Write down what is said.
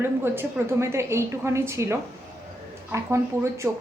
করছে। প্রথমে তো এইটুখানি ছিল, এখন পুরো চোখ।